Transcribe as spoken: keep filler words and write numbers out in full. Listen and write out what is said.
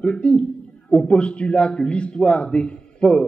Petit, au postulat que l'histoire des formes